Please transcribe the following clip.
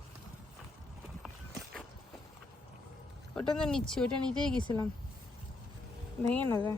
ওটা তো নিচ্ছি, ওটা নিতেই গেছিলাম, ভেঙে না যায়।